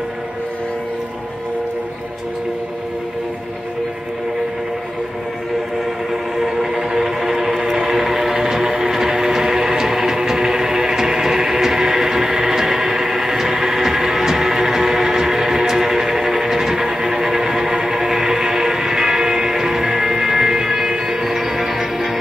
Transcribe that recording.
(no speech)